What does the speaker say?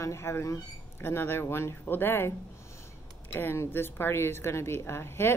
On having another wonderful day. And this party is going to be a hit.